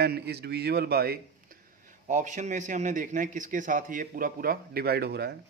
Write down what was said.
Is divisible by, option में से हमने देखना है किसके साथ ये पूरा पूरा डिवाइड हो रहा है।